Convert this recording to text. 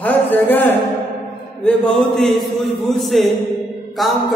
हर जगह वे बहुत ही सूझबूझ से काम।